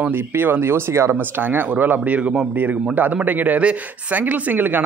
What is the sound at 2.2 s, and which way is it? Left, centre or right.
Speech, centre.